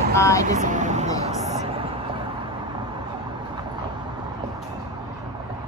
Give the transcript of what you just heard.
I deserve this.